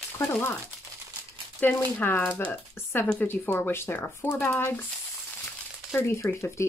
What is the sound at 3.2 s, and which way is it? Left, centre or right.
Speech, left.